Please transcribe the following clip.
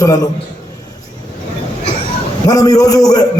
మనం ఈరోజు.